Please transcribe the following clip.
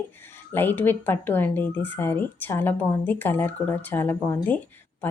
Light weight పట్టు అండి ఇది శారీ. చాలా బాగుంది, కలర్ కూడా చాలా బాగుంది.